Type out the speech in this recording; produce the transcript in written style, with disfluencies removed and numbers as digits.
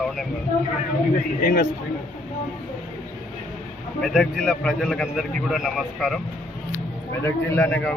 మెదక్ జిల్లా ప్రజలకందరికీ కూడా నమస్కారం. మెదక్ జిల్లానే కాకుండా.